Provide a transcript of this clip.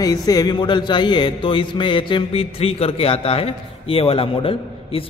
इससे heavy model चाहिए तो इसमें HMP 3 करके आता है ये वाला मॉडल। इस।